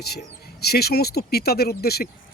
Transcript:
সেই সমস্ত পিতাদের উদ্দেশ্যে।